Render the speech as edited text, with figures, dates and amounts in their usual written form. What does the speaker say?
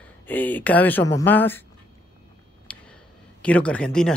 Cada vez somos más. Quiero que Argentina